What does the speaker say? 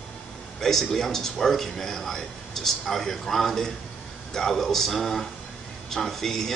Basically, I'm just working, man. Like, just out here grinding. Got a little son, trying to feed him.